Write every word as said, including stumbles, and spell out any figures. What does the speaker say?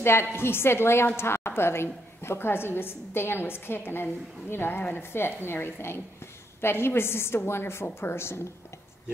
That he said lay on top of him because he was, Dan was kicking and, you know, having a fit and everything. But he was just a wonderful person.